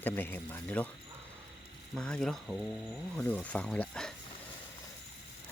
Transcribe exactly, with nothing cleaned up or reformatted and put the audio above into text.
จำได้แหมมันนี่เหรอ มาอยู่เหรอโอ้นึกว่าฟังไว้ละ